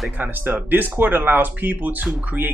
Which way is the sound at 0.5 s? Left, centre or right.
Right.